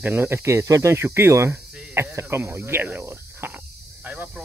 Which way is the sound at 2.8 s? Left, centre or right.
Right.